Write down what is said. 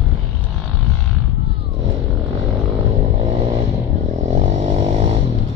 (no speech)